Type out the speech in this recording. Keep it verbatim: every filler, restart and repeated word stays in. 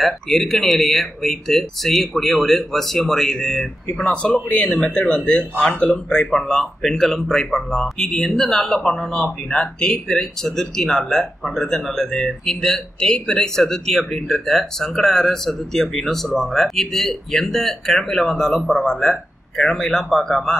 எருக்கணி இலையை வைத்து செய்யக்கூடிய ஒரு வசிய முறை இது. இப்ப நான் சொல்லக்கூடிய இந்த மெத்தட் வந்து ஆண்களும் ட்ரை பண்ணலாம், பெண்களும் ட்ரை பண்ணலாம். இது எந்த நாள்ல பண்ணணும் அப்படின்னா தேய்பிறை சதுர்த்தி நாள்ல பண்றது நல்லது. இந்த தேய்பிறை சதுர்த்தி அப்படின்றத சங்கடஹர சதுர்த்தி அப்படின்னு சொல்லுவாங்க. இது எந்த கிழமையில வந்தாலும் பரவாயில்ல, கிழமையெல்லாம் பார்க்காம.